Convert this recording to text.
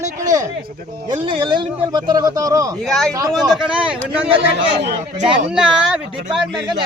ಕೇಳಿ, ಎಲ್ಲೆಲ್ಲಿಂದ ಬರ್ತಾರೆ ಗೊತ್ತಾ ಅವರು? ಈಗ ಇನ್ನೂ ಒಂದು ಕಣೆ, ಇನ್ನೊಂದು ಜನ ಡಿಪಾರ್ಟ್ಮೆಂಟ್.